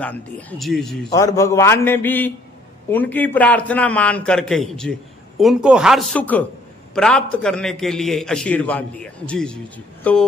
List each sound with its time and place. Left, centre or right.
0.0 s a man's voice: centre